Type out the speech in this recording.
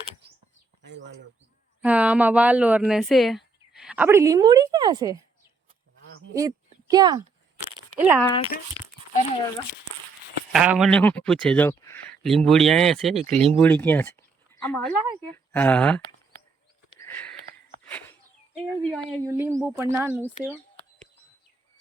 હા, આમાં વાલોર ને છે. આપણી લીંબુડી ક્યાં છે? એ ક્યાં? એટલે અરે. હા, મને હું પૂછે, જાઓ, લીંબુડી અહીંયા છે, એક લીંબુડી ક્યાં છે? આમાં હલા હે કે? હા. અહીંયા રહ્યું, અહીંયા રહ્યું લીંબુ, પણ નાનું છે હો.